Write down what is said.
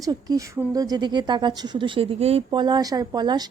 কি সুন্দর, যেদিকে তাকাচ্ছ শুধু সেদিকেই পলাশ আর পলাশ।